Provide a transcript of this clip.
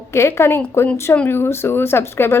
Okay, కానీ ఇంకొంచెం views, subscribers.